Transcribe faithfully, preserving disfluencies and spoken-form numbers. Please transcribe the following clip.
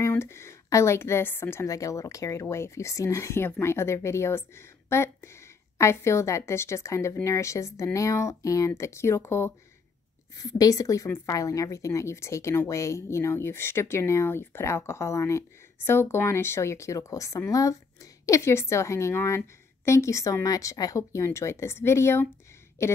I like this. Sometimes I get a little carried away if you've seen any of my other videos, but I feel that this just kind of nourishes the nail and the cuticle, basically from filing everything that you've taken away. You know, you've stripped your nail, you've put alcohol on it. So go on and show your cuticle some love. If you're still hanging on, thank you so much. I hope you enjoyed this video. It is